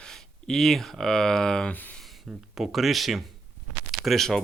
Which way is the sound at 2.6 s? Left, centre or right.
Centre.